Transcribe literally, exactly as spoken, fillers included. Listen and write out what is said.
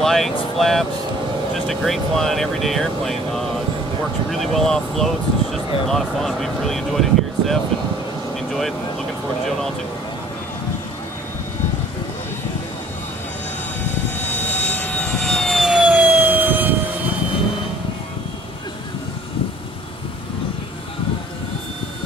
Lights, flaps, just a great flying everyday airplane. Uh, works really well off floats. It's just a lot of fun. We've really enjoyed it here at S E F and enjoyed it and looking forward to Joe Nalty.